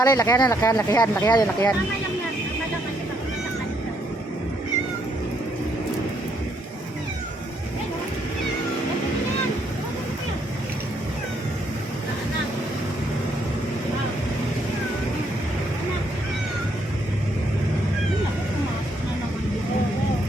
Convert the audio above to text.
Lakihan na, lakihan, lakihan, lakihan, lakihan. Tama lang yan. Tama lang kasi baka masakal ka. Yan o. Yan na yan. Yan na. Ay, naku, pumasok na naman dito. Oo.